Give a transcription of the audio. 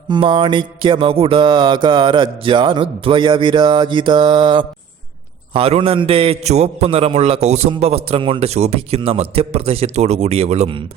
മാണിക്യമകുടാകാരജാനുദ്വയ വിരാജിത. അരുണന്റെ ചുവപ്പ് നിറമുള്ള കൗസുംബ വസ്ത്രം കൊണ്ട് ശോഭിക്കുന്ന മധ്യപ്രദേശത്തോടു കൂടിയവളും.